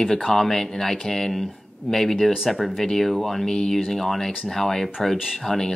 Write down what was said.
Leave a comment and I can maybe do a separate video on me using onX and how I approach hunting a